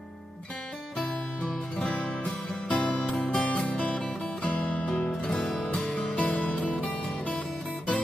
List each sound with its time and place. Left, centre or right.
0.9 s music: centre
1.8 s music: left
3.4 s music: left; by 6.1 s centre
6.1 s music: left